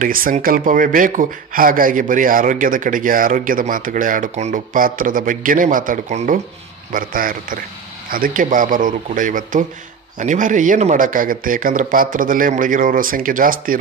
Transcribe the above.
ಅವರಿಗೆ ಸಂಕಲ್ಪವೇ ಬೇಕು. ಹಾಗಾಗಿ ಬರೀ ಆರೋಗ್ಯದ ಕಡೆಗೆ ಆರೋಗ್ಯದ ಮಾತುಗಳೇ ಆಡಿಕೊಂಡು ಪಾತ್ರದ ಬಗ್ಗೆನೇ ಮಾತಾಡಿಕೊಂಡು ಬರ್ತಾ ಇರ್ತಾರೆ. ಅದಕ್ಕೆ ಬಾಬಾರವರು ಕೂಡ ಇವತ್ತು ಅನಿವಾರ್ಯ ಏನು ಮಾಡೋಕ್ಕಾಗತ್ತೆ, ಯಾಕಂದರೆ ಪಾತ್ರದಲ್ಲೇ ಮುಳುಗಿರೋರ ಸಂಖ್ಯೆ ಜಾಸ್ತಿ.